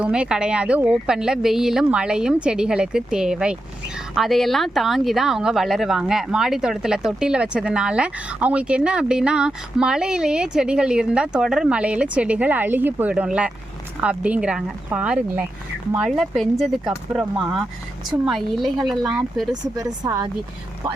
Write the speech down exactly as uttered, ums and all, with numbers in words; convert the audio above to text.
எதுவுமே கிடையாது. ஓப்பனில் வெயிலும் மழையும் செடிகளுக்கு தேவை. அதையெல்லாம் தாங்கி தான் அவங்க வளருவாங்க. மாடி தோட்டத்தில் தொட்டியில் வச்சதுனால அவங்களுக்கு என்ன அப்படின்னா, மழையிலேயே செடிகள் இருந்தால் தொடர் மழையில் செடிகள் அழுகி போயிடும்ல அப்படிங்கிறாங்க. பாருங்களேன், மழை பெஞ்சதுக்கு அப்புறமா சும்மா இலைகளெல்லாம் பெருசு பெருசாகி.